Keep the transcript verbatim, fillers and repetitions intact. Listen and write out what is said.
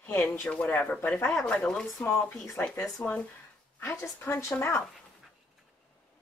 hinge or whatever. But if I have like a little small piece like this one, I just punch them out.